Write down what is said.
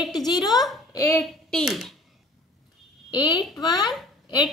80 80, 81.